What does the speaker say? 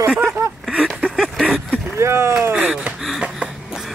Yo.